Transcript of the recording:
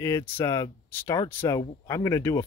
It starts, I'm going to do a